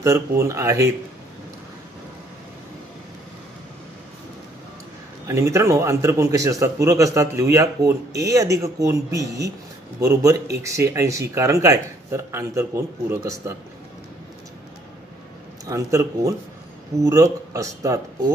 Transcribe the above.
आंतरकोन आहेत. आणि मित्रांनो, आंतरकोन कसे असतात? पूरक असतात. लिहूया, कोन ए अधिक कोन बी बरोबर 180. कारण काय, तर आंतरकोन पूरक असतात. आंतरकोन पूरक असतात.